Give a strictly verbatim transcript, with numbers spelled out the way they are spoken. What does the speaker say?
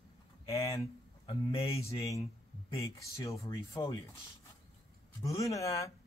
And amazing big silvery foliage. Brunnera.